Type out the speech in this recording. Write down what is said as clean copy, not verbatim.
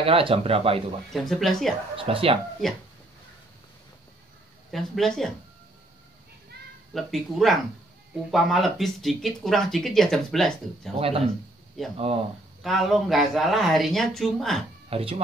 Kira-kira jam berapa itu, Pak? Jam 11 siang. 11 siang? Iya. Jam 11 siang. Lebih kurang, upama lebih sedikit, kurang sedikit ya jam 11 tuh. Jam 11. Oh, ngeten. Ya. Oh. Kalau nggak salah harinya Jumat. Hari Jumat.